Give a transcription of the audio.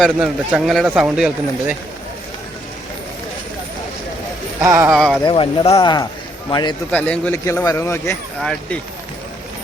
വരുന്നുണ്ട്, ചങ്ങലയുടെ സൗണ്ട് കേൾക്കുന്നുണ്ട്. ദേ. ആ അതെ വന്നടാ, മഴയത്ത് തലയും കുലുക്കിയുള്ള വരവ് നോക്കിയേ, അടി.